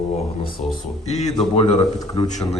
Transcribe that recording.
Насосу. І до бойлера підключений.